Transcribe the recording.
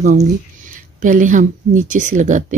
लगाऊंगी। पहले हम नीचे से लगाते।